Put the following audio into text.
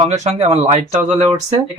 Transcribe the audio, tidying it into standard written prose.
সঙ্গে সঙ্গে আমার লাইটটাও জ্বলে উঠছে।